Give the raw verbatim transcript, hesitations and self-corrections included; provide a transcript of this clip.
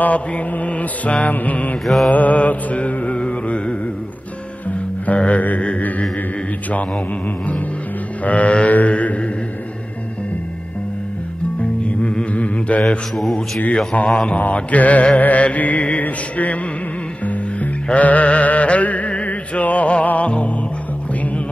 Binsen götürür. Hey canım, hey. Benim de şu cihana gelişim, hey canım.